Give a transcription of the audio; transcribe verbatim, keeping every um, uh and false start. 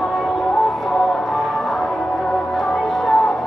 啰嗦，爱得太少。